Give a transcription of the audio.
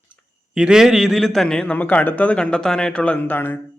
ഇതേ രീതിയിൽ തന്നെ നമുക്ക് അടുത്തത് കണ്ടെത്താനായിട്ടുള്ളത് എന്താണ്?